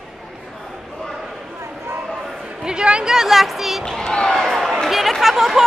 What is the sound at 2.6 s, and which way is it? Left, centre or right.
Speech, centre.